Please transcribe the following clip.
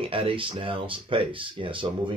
At a snail's pace. Yeah, so moving.